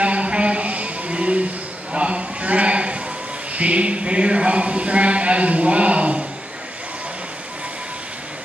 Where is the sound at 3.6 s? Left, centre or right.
Right.